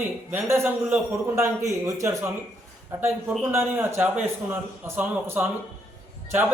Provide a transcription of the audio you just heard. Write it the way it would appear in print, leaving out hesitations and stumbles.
వెంకటేశ్వర గుడిలో పడుకుంటానికి వచ్చారు స్వామి. అట్లాగే పడుకుంటానికి ఆ చేప వేసుకున్నారు. ఆ స్వామి ఒక స్వామి చేప.